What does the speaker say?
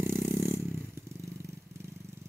(no speech)